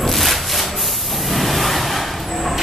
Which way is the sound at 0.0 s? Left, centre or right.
Centre.